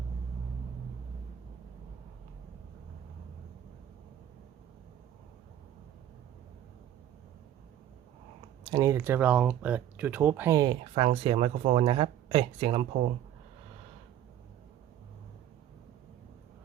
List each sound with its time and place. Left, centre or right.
8.7 s speech: centre